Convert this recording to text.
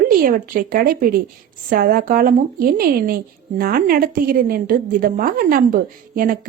சொல்லியவற்றை கடைபிடி. சதா காலமும் என்னை நினை, நான் நடத்துகிறேன் என்று திடமாக நம்பு. எனக்கு.